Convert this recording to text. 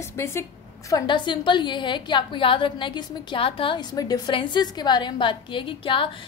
Basic फंडा simple ये है कि आपको याद रखना है कि इसमें क्या था, इसमें डिफरेंसेस के बारे में बात की है कि क्या।